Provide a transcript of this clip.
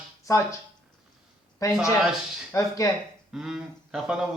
Saç. Pençe. Saç. Öfke. Kafana vur.